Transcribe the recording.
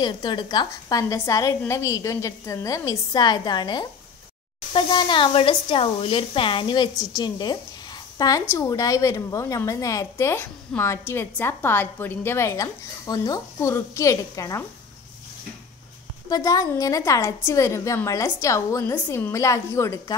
ചേർത്ത് കൊടുക്കാം. പഞ്ചസാര ഇടുന്ന വീഡിയോ എന്റെ അടുത്തുനിന്ന് മിസ്സായതാണ്. അപ്പോൾ ഞാൻ അവിടെ സ്റ്റൗവിലൊരു പാന് വെച്ചിട്ടുണ്ട്. പാൻ ചൂടായി വരുമ്പോൾ നമ്മൾ നേരത്തെ മാറ്റി വെച്ച പാൽപ്പൊടിന്റെ വെള്ളം ഒന്ന് കുറുക്കിയെടുക്കണം. അപ്പോൾ ഇതാ ഇങ്ങനെ തിളച്ച് വരുമ്പോൾ നമ്മളെ സ്റ്റൗ ഒന്ന് സിമ്മിലാക്കി കൊടുക്കാം.